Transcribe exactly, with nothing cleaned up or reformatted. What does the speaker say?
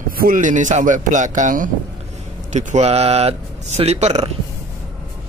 Full ini sampai belakang dibuat sleeper.